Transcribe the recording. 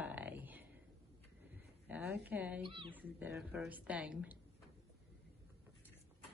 Okay, this is their first time.